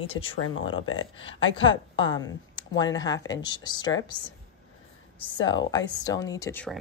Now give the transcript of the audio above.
Need to trim a little bit. I cut 1.5 inch strips, so I still need to trim.